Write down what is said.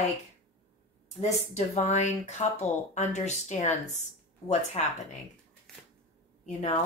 Like this divine couple understands what's happening, you know?